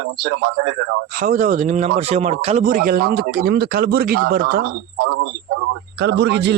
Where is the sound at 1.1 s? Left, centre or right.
Right.